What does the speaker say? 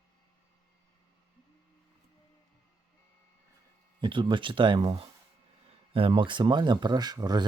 І тут ми читаємо максимальний ампераж.